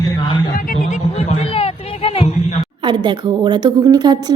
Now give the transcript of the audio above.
তোমাকে দিদি খুঁজছিল, তুমি এখানে। আর দেখো ওরা তো ঘুগনি খাচ্ছিল।